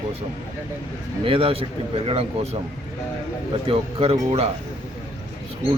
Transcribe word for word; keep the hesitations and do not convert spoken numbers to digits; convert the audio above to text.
కోసం, మేధాశక్తి పెరగడం కోసం ప్రతి ఒక్కరు కూడా స్కూల్.